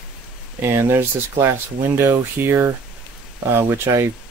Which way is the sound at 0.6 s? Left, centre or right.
Right.